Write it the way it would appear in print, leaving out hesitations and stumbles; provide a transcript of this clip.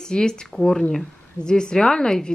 Есть корни. Здесь реально